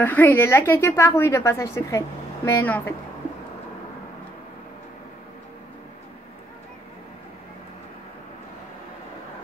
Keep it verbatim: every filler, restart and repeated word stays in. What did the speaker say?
Il est là quelque part, oui, le passage secret. Mais non, en fait.